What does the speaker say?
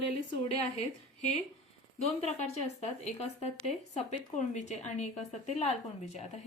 सोडे आहेत हे दोन प्रकारचे असतात, एक असतात ते सफेद कोळंबीचे आणि एक असतात ते लाल कोळंबीचे. आता.